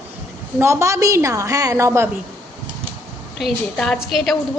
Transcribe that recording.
নবাবী না, হ্যাঁ নবাবী। এই যে, তা আজকে এটা।